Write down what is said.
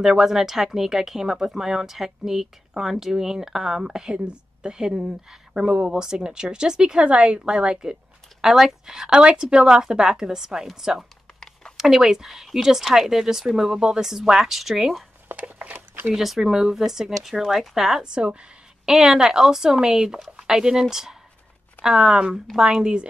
There wasn't a technique. I came up with my own technique on doing the hidden removable signatures, just because I like it. I like to build off the back of the spine. So anyways, you just tie, they're just removable. This is wax string. So you just remove the signature like that. So, and I also made, I didn't bind these.